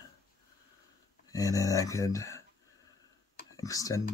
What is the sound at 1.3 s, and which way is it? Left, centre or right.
Speech, centre.